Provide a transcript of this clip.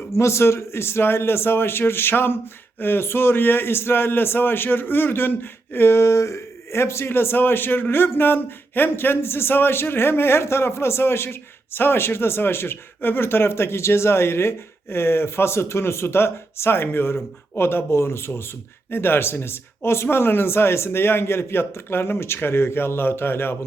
Mısır İsrail'le savaşır, Şam, Suriye İsrail'le savaşır, Ürdün hepsiyle savaşır, Lübnan hem kendisi savaşır hem her tarafla savaşır. Savaşır da savaşır. Öbür taraftaki Cezayir'i, Fas'ı, Tunus'u da saymıyorum. O da bonus olsun. Ne dersiniz? Osmanlı'nın sayesinde yan gelip yattıklarını mı çıkarıyor ki Allahu Teala bunu?